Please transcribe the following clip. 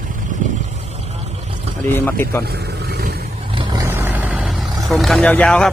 พอดีมาติดก่อน ชมกันยาวๆครับ